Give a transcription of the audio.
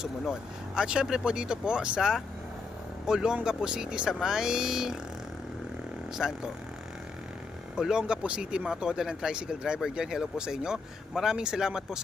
Sumunod. At syempre po dito po sa Olongapo City sa may saan to? Olongapo City, mga toda ng tricycle driver dyan. Hello po sa inyo. Maraming salamat po.